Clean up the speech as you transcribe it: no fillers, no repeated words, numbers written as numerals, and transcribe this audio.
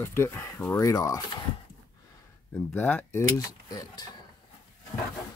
Lift it right off. And that is it.